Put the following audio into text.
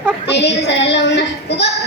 తెలీదు సార్, ఎలా ఉన్నా.